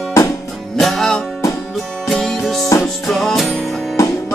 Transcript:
And now the beat is so strong, I hear.